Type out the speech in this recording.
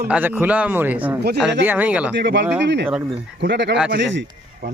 আচ্ছা, খোলা মুড়ি। আচ্ছা, দিয়া হয়ে গেল। বালতি দিবি না? খুঁটাটা কাটা বানিয়েছি।